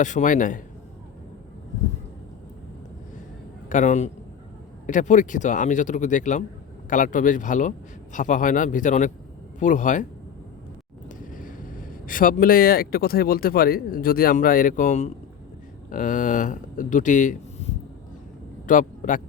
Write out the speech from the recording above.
সময় নেয়, কারণ এটা পরীক্ষিত। আমি যতটুকু দেখলাম কালারটা বেশ ভালো, ফাঁপা হয় না, ভিতরে অনেক পুর হয়। সব মিলিয়ে একটা কথাই বলতে পারি, যদি আমরা এরকম দুটি টপ রাখতে।